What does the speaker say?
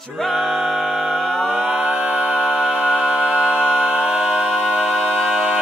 Try.